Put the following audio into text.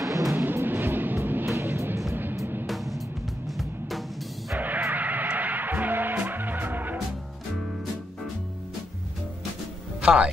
Hi,